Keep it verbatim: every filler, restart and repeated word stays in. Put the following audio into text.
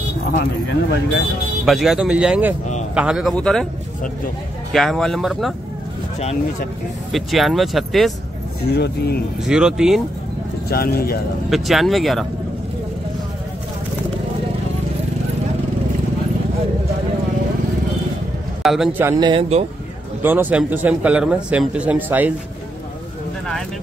हाँ मिल जाएंगे, बच गए। बच गए तो मिल जाएंगे। हाँ। कहाँ के कबूतर है? सद्दो। क्या है मोबाइल नंबर अपना? पचानवे छत्तीस। पचानवे छत्तीस। जीरो तीन। जीरो तीन। पचानवे ग्यारह। पचानवे ग्यारह। लालबंद चांदने हैं दो, दोनों same to same colour में, same to same size.